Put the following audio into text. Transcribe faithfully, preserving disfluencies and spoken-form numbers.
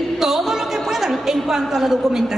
Todo lo que puedan en cuanto a la documentación.